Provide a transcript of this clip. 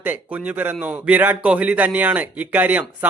കുഞ്ഞു പിറന്നു. വിരാട് കോഹ്ലി തന്നെയാണ് ഇക്കാര്യം.